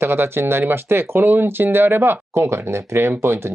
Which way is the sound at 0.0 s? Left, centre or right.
Right.